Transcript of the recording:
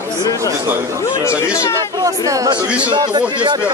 Не знаю. Зависит от того, где спрятано.